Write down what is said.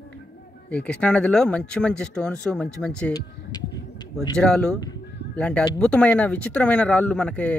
ఈ కృష్ణానదిలో మంచి మంచి స్టోన్స్, మంచి మంచి వజ్రాలు, ఇలాంటి అద్భుతమైన విచిత్రమైన రాళ్ళు మనకి.